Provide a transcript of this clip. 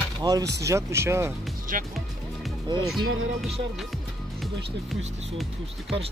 Harbi sıcakmış ha. Sıcak mı? Evet. Şunlar herhalde şerbet. Şu da işte fusti, soğuk fusti. Karıştı.